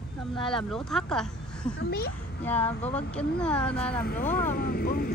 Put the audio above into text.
Hôm nay làm lúa thất à? Không biết. Nhà của bác Chính nay làm lúa.